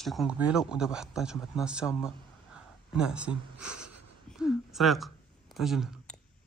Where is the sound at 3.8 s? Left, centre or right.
Right.